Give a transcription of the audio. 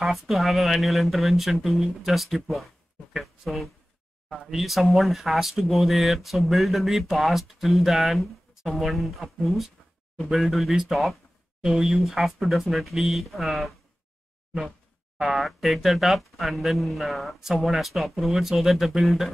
have to have a manual intervention to just deploy. Okay, so someone has to go there. So build will be passed till then someone approves. The build will be stopped. So you have to definitely take that up, and then someone has to approve it so that the build